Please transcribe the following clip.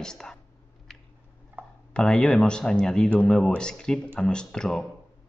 Vista. Para ello hemos añadido un nuevo script a nuestro